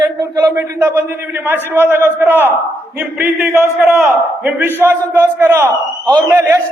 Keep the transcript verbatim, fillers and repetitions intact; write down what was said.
ಎಂಟ್ನೂರು ಕಿಲೋಮೀಟರ್ ಇಂದ ಬಂದಿದೀವಿ ನಿಮ್ಮ ಆಶೀರ್ವಾದಕ್ಕೋಸ್ಕರ, ನಿಮ್ ಪ್ರೀತಿಗೋಸ್ಕರ, ನಿಮ್ ವಿಶ್ವಾಸಕ್ಕೋಸ್ಕರ. ಅವ್ರ ಮೇಲೆ ಎಷ್ಟು.